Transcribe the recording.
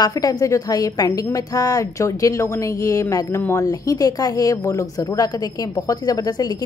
काफ़ी टाइम से जो था ये पेंडिंग में था। जो जिन लोगों ने ये मैग्नम मॉल नहीं देखा है वो लोग ज़रूर आकर देखें, बहुत ही ज़बरदस्त है। लेकिन।